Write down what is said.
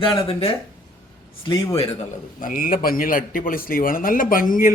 ഇതാണ് ഇതിന്റെ സ്ലീവ് വരുന്നുള്ളത്. നല്ല ഭംഗിയുള്ള അടിപൊളി സ്ലീവാണ്. നല്ല ഭംഗിയുള്ള.